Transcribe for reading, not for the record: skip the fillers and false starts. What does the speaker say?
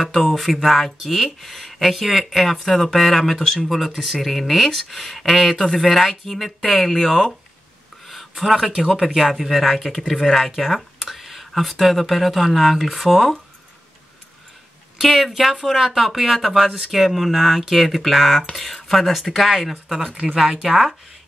Το φιδάκι. Έχει αυτό εδώ πέρα με το σύμβολο της ειρήνης. Το διβεράκι είναι τέλειο. Φοράγα κι εγώ, παιδιά, διβεράκια και τριβεράκια. Αυτό εδώ πέρα το ανάγλυφο. Και διάφορα τα οποία τα βάζεις και μονά και διπλά. Φανταστικά είναι αυτά τα δαχτυλιδάκια.